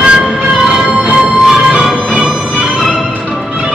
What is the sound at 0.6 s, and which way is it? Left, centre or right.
Music, centre.